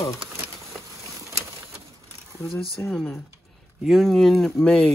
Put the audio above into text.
Oh. What does that say on there? Union made.